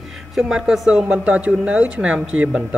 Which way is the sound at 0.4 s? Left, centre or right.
Centre.